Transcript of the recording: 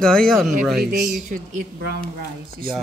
Every day you should eat brown rice. It's